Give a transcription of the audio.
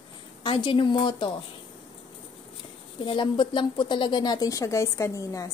Ajinomoto. Pinalambot lang po talaga natin siya guys kanina.